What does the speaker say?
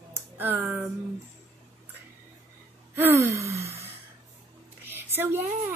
So yeah.